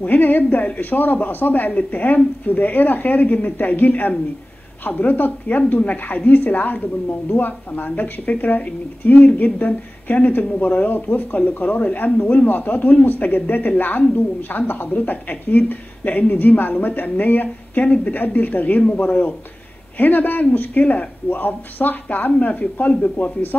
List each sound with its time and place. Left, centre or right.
0.0 s a woman's voice: left